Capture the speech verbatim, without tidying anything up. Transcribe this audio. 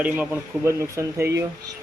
ગાડીમાં પણ ખૂબ જ નુકસાન થઈ ગયું.